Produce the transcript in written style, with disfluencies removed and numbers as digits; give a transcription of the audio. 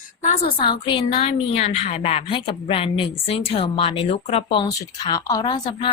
ล่าสุดสาวกรีนได้มีงานถ่ายแบบให้กับแบรนด์หนึ่ง ซึ่งเธอมาในลุคกระโปรงชุดขาวออร่าสะพรั่ง